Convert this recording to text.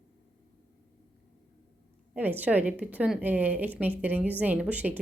Evet, şöyle bütün ekmeklerin yüzeyini bu şekilde.